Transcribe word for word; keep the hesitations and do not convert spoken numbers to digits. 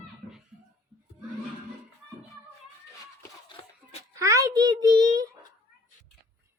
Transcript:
હાય દીદી.